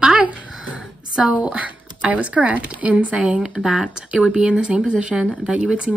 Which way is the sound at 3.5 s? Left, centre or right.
Centre.